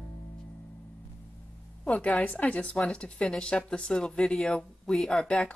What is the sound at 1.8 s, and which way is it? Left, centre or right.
A woman's voice, left.